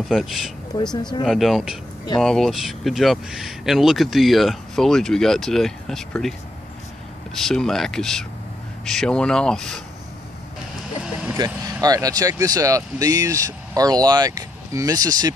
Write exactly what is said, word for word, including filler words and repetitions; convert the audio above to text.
If that's poisonous or not. I don't. Yep. Marvelous. Good job. And look at the uh, foliage we got today. That's pretty. That sumac is showing off. Okay. All right. Now check this out. These are like Mississippi.